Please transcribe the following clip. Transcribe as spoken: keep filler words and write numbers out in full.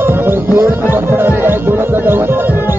त्यामुळे थोडंसं दडपण आलेलं आहे गोलंदाजावर.